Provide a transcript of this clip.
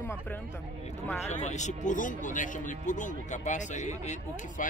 Uma planta, de uma árvore. Chama esse purungo, né? Chama de purungo, cabaça, o que faz.